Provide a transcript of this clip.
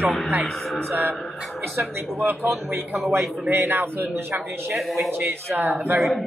Strong pace. It's something to work on. We come away from here now third in the championship, which is a very